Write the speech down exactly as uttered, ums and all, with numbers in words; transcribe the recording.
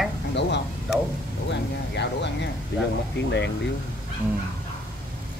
Ăn đủ không? Đủ. Đủ ăn nha, gạo đủ ăn nha. Đi vô mắt kiến đen điếu. Ừ.